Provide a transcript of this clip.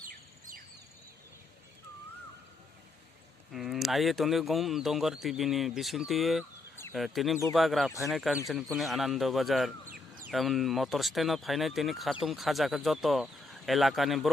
Naiye tongdi Dongor TV ni bisingtwi, tini bubagra phainai Kanchanpur ni Anando Bazar motor stand o phainai tini khatung khaja khe joto elaka ni borok.